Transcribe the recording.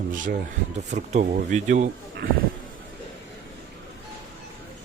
Вже до фруктового відділу.